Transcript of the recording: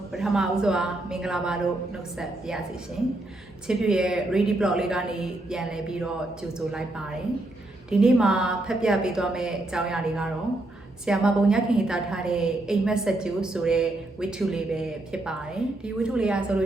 ပထမဦးစွာမင်္ဂလာပါလို့နှုတ်ဆက်ပါရစေရှင်။ချစ်ဖြူရဲ့ Ready Blog လေးကနေပြန်လည်ပြီးတော့ကြိုဆိုလိုက်ပါတယ်။ဒီနေ့မှာဖတ်ပြပေးသွားမယ့်အကြောင်းအရာလေးကတော့ဆရာမပုံညခင်ရေးသားထားတဲ့အိမ်မက်စက်ကျိုးဆိုတဲ့ဝတ္ထုလေးပဲဖြစ်ပါတယ်။ဒီဝတ္ထုလေးကဆိုလို့